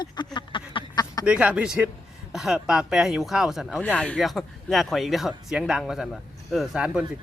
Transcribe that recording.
นี่ค่ะพิชิต ปากแปรหิวข้าวสันเอายากอีกแล้วยากข่อยอีกแล้วเสียงดังมาสันว่าเออสารเพิ่นสิ